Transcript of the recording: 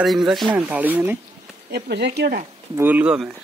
थाली में रखना है, थाली में नहीं। ए, रखियोड़ा। भूल गो मैं।